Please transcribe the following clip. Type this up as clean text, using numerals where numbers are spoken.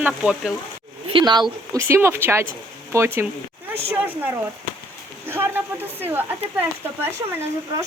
На попіл. Фінал. Усі мовчать. Потім. Ну що ж, народ, гарно потусила, а тепер хто перший мене запрошує?